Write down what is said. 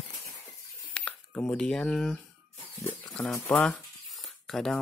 Kemudian kenapa kadang